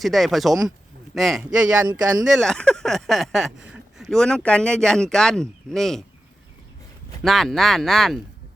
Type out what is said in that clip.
สิได้ผสมแน่อย่ายันกันเด้อล่ะ อยู่น้ำกันอย่ายันกัน นี่ นั่นนั่นนั่น